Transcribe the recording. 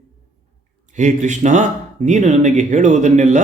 ಹೇ ಕೃಷ್ಣ, ನೀನು ನನಗೆ ಹೇಳುವುದನ್ನೆಲ್ಲ.